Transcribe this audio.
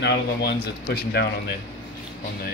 Not on the ones that's pushing down on the